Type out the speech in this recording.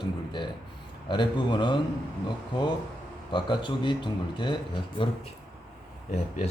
둥글게, 아랫부분은 놓고 바깥쪽이 둥글게 이렇게. 예,